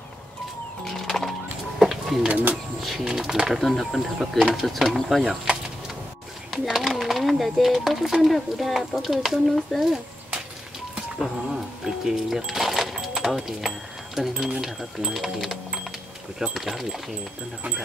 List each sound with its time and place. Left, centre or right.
0.8 s music: centre
1.8 s a sound: centre
2.2 s speech: right
2.8 s speech: centre
6.5 s speech: centre
11.1 s speech: centre
12.4 s a sound: centre
14.6 s speech: centre